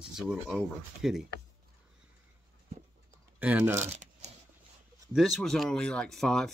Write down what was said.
It's a little over. Kitty. And this was only like 5.